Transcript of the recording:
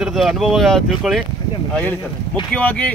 ಇದ್ರದ್ದು ಅನುಭವ ತಿಳ್ಕೊಳ್ಳಿ. ಹೇಳಿ ಸರ್. ಮುಖ್ಯವಾಗಿ.